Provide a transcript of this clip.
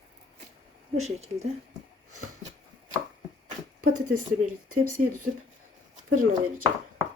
Bu şekilde patatesle birlikte tepsiye düzüp fırına vereceğim.